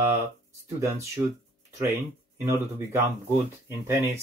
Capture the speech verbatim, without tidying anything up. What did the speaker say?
Students should train in order to become good in tennis.